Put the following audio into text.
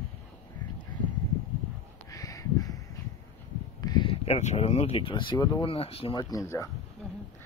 Короче, внутри красиво довольно, снимать нельзя. Угу.